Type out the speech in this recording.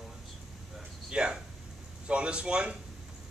Yeah. So on this one,